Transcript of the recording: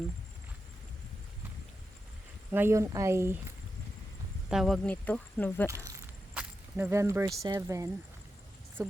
Ngayon ay tawag nito November 7. So